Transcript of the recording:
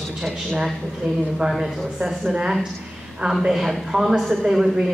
Protection Act, the Canadian Environmental Assessment Act. They had promised that they would